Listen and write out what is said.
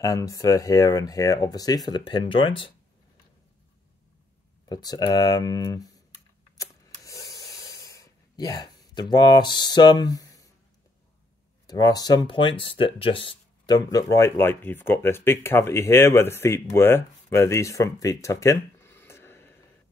And for here and here, obviously, for the pin joint. But yeah, there are some points that just don't look right. Like you've got this big cavity here where the feet were, where these front feet tuck in.